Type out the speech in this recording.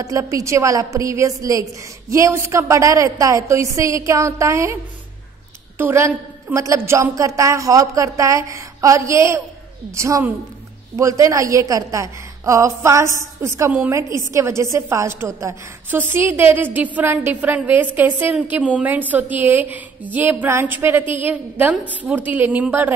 मतलब पीछे वाला प्रीवियस लेग्स, ये उसका बड़ा रहता है, तो इससे ये क्या होता है, तुरंत मतलब जंप करता है, हॉप करता है और ये झम बोलते हैं ना, ये करता है फास्ट, उसका मूवमेंट इसके वजह से फास्ट होता है। So see there is different different ways कैसे उनकी मूवमेंट्स होती है। ये ब्रांच पे रहती है, ये एकदम स्फूर्तिले, निम्बल।